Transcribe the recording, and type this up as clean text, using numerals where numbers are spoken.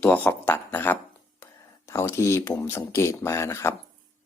ตัวขอบตัดนะครับ เท่าที่ผมสังเกตมานะครับ